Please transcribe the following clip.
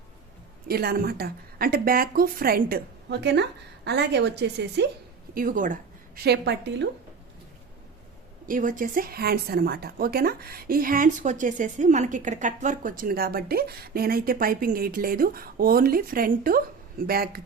ఇలా అనమాట. అంటే బ్యాక్ ఫ్రంట్, ఓకేనా. అలాగే వచ్చేసేసి ఇవి కూడా షేప్ పట్టీలు, ఇవి వచ్చేసి హ్యాండ్స్ అనమాట, ఓకేనా. ఈ హ్యాండ్స్కి వచ్చేసేసి మనకి ఇక్కడ కట్ వర్క్ వచ్చింది కాబట్టి నేనైతే పైపింగ్ వేయట్లేదు, only front back.